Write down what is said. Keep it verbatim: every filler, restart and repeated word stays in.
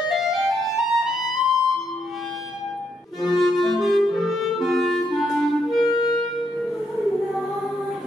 (no speech)